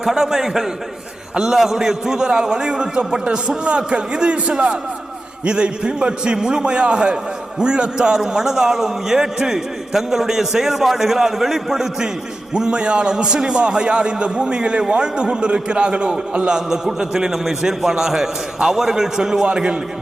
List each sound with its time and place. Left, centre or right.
0.0 s a man's voice: centre
12.5 s a man's voice: right
16.6 s a man's voice: centre